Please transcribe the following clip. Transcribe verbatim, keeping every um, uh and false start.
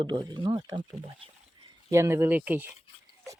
Ну, а там побачимо. Я невеликий.